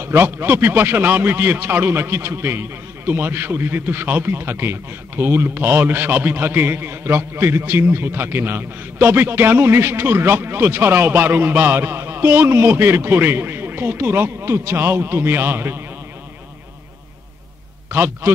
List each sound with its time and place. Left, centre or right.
0.0 s a man's voice: right
17.9 s a man's voice: right